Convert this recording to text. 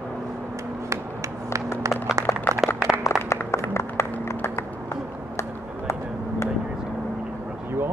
You are?